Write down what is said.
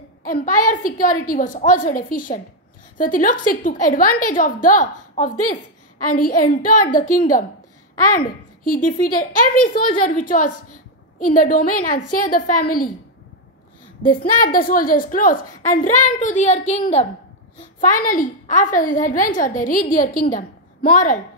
Empire security was also deficient. So Tilok Singh took advantage of this and he entered the kingdom and he defeated every soldier which was in the domain and saved the family. They snatched the soldiers' clothes and ran to their kingdom. Finally, after this adventure, they reached their kingdom. Moral.